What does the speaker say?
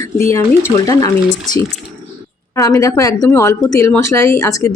দিয়ে আমি ঝোলটা নামিয়ে নিচ্ছি। আর আমি দেখো একদমই অল্প তেল মশলাই আজকে।